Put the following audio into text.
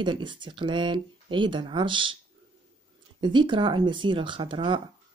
الاستقلال، عيد العرش، ذكرى المسيرة الخضراء.